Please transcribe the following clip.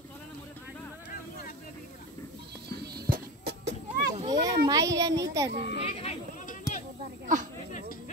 এ মাইরা নিতারি।